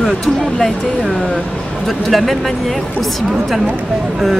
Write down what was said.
Tout le monde l'a été de la même manière, aussi brutalement.